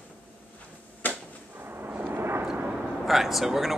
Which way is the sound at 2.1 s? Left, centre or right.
Right.